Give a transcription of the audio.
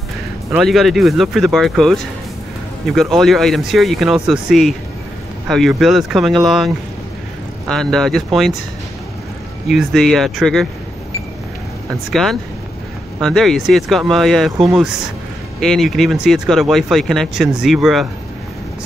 And all you got to do is look for the barcode. You've got all your items here. You can also see how your bill is coming along, and just point, use the trigger and scan. And there you see it's got my hummus in. You can even see it's got a Wi-Fi connection, Zebra.